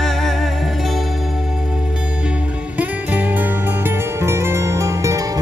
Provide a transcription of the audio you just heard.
(no speech)